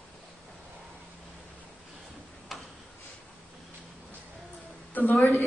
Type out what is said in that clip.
The Lord.